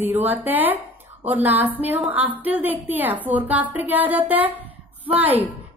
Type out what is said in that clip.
0 आता है। और लास्ट में हम आफ्टर देखते हैं, 4 का आफ्टर क्या आ जाता है? 5।